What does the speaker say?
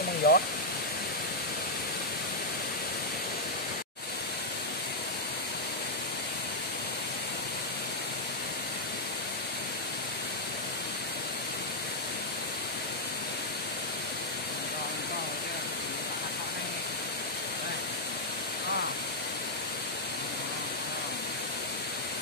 Mơ̆ng yơh.